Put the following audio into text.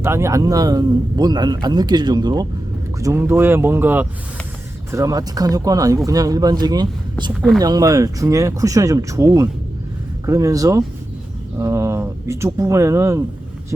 땀이 안 나는, 안 느껴질 정도로 그 정도의 뭔가 드라마틱한 효과는 아니고 그냥 일반적인 속건 양말 중에 쿠션이 좀 좋은, 그러면서 위쪽 부분에는 지금